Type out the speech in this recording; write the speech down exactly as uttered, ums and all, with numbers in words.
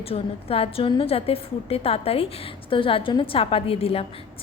জন্য, তার জন্য যাতে ফুটে তাড়াতাড়ি, তো তার জন্য চাপা দিয়ে দিলাম।